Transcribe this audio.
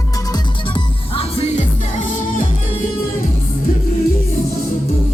A ty jesteś jak ten chytry lis.